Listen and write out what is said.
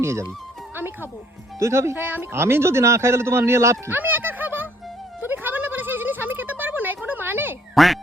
নিয়ে যাবি। আমি খাবো। তুই খাবি? হ্যাঁ, আমি খাবো। আমি যদি না খাই তাহলে তোমার নিয়ে লাভ কি? আমি একা খাবো, তুমি খাবে না বলে সেই জিনিস আমি খেতে পারবো না, এর কোনো মানে?